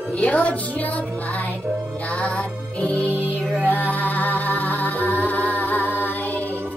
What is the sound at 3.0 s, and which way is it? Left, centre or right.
Music, right.